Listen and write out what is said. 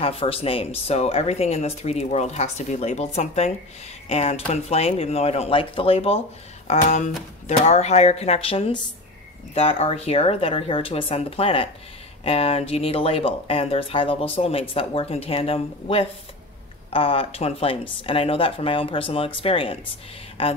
Have first names. So everything in this 3D world has to be labeled something. And twin flame, even though I don't like the label, there are higher connections that are here to ascend the planet. And you need a label. And there's high level soulmates that work in tandem with twin flames. And I know that from my own personal experience.